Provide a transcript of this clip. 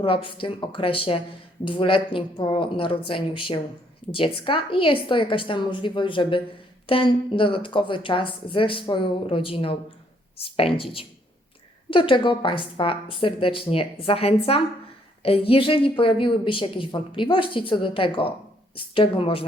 Urlop w tym okresie dwuletnim po narodzeniu się dziecka i jest to jakaś tam możliwość, żeby ten dodatkowy czas ze swoją rodziną spędzić. Do czego Państwa serdecznie zachęcam. Jeżeli pojawiłyby się jakieś wątpliwości co do tego, z czego można